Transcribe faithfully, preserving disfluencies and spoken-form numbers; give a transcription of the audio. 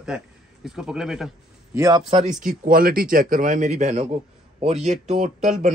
है। इसको पकड़े बेटा, ये आप सर इसकी क्वालिटी चेक करवाएं मेरी बहनों को। और ये टोटल।